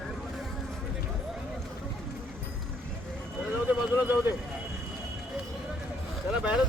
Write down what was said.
जाऊ दे, बाजूला जाऊ दे त्याला बाहेरच.